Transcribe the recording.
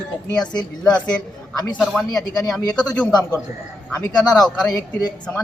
कोकणी असेल, भिल्ल असेल, आम्ही सर्वांनी या ठिकाणी आम्ही एकत्र येऊन काम करतो. आम्ही करणार आहोत, कारण एक तीर एक समान.